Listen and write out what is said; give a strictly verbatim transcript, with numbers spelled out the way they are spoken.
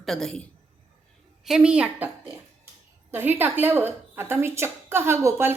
दही हे मी यात टाकते. दही टाकल्यावर आता मी चक्क हा गोपाल.